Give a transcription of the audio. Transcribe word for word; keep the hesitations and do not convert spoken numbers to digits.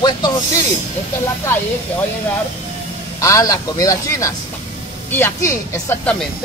Puestos Osiris, esta es la calle que va a llegar a las comidas chinas. Y aquí, exactamente.